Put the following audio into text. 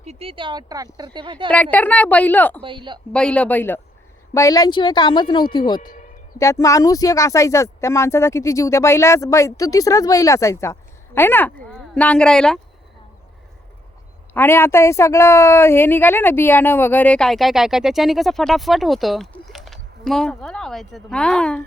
किती त्या ट्रॅक्टर ते माहिती? ट्रॅक्टर नाही, बैल. बैल. बैल, बैल. बैलांशिवाय कामच नव्हती होत. त्यात माणूस एक असायचाच, त्या माणसाचा किती जीव त्या तो तिसराच बैल असायचा आहे ना नांगरायला. आणि आता हे सगळं हे निघाले ना बियाणं वगैरे काय काय काय काय, त्याच्याने कसं फटाफट होतं मग. सगळं लावायचं तुम्हाला. हा.